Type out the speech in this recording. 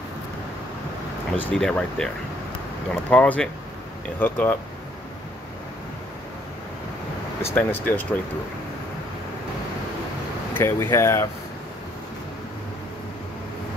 I'm gonna just leave that right there. I'm gonna pause it and hook up the stainless steel straight through. Okay, we have